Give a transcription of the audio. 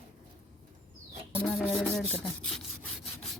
മൂന്ന് നാല് എടുക്കട്ടെ.